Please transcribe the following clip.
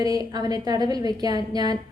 അവനെ തടവിൽ വയ്ക്കാൻ ഞാൻ